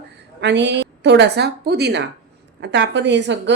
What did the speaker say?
आणि थोडासा पुदिना. आता आपण हे सगळं.